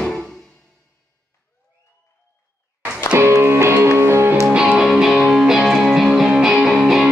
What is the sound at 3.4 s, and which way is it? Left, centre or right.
Music, right.